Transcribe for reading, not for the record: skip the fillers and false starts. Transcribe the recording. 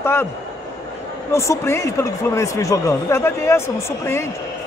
Não surpreende pelo que o Fluminense vem jogando. A verdade é essa, não surpreende.